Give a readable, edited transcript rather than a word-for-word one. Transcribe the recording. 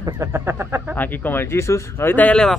Aquí como el Jesus. Ahorita ya le bajó.